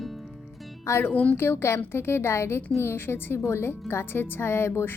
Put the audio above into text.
আর ওমকেও camp থেকে direct নিয়ে এসেছি বলে গাছের ছায়ায় বসে।